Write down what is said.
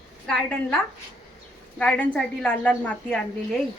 गार्डनला, गार्डनसाठी लाल लाल माती आणलेली आहे.